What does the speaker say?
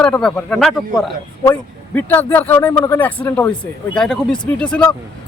একটা ব্যাপার, এটা নাটক করা। ওই বিটটা দেওয়ার কারণেই মনে করেন অ্যাক্সিডেন্ট হয়েছে। ওই গাড়িটা খুব স্পিডে ছিল।